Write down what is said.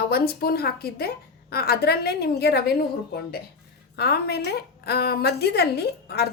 1 spoon ಹಾಕಿದ್ದೆ. ಅದರಲ್ಲೇ ನಿಮಗೆ ರವೆನೂ ಹುರ್ಕೊಂಡೆ. ಆಮೇಲೆ ಮಧ್ಯದಲ್ಲಿ ಅರ್ಧ.